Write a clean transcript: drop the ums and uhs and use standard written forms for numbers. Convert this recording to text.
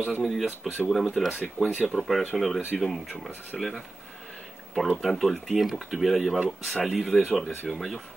Esas medidas, pues seguramente la secuencia de propagación habría sido mucho más acelerada. Por lo tanto, el tiempo que te hubiera llevado salir de eso habría sido mayor.